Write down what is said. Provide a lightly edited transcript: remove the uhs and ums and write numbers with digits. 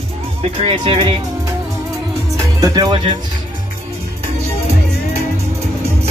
The creativity, the diligence.